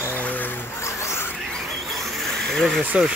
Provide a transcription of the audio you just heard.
There is an association.